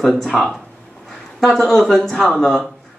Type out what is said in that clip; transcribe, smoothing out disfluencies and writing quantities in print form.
分叉。那这二分叉呢？